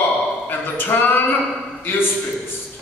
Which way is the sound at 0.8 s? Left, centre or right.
Left.